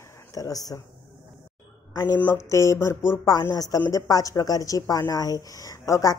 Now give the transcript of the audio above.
तर असं. आणि मग ते भरपूर पानं असतात, म्हणजे 5 प्रकारची पानं आहे.